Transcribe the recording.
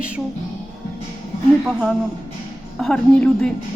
Йшов. Непогано. Гарні люди.